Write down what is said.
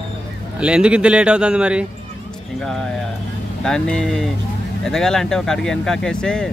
అలా ఎందుకు ఇంత లేట్ అవుతుంది మరి? ఇంకా దాన్ని ఎదగాలంటే ఒక అడుగు వెనకాకేస్తే.